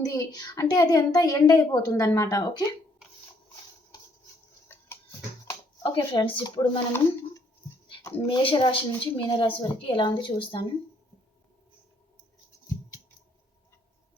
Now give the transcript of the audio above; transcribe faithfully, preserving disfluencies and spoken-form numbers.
అంటే అది అంతా ఎండ్ అయిపోతుంది అనమాట. Okay okay friends, ఇప్పుడు మనము మేషరాశి నుంచి మీనరాశి వరకు ఎలా ఉంది చూస్తాను.